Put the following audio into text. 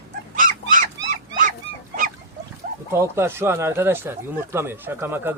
Bu tavuklar şu an arkadaşlar yumurtlamıyor. Şaka maka.